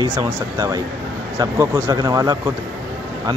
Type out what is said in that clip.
समझ सकता है भाई, सबको खुश रखने वाला खुद।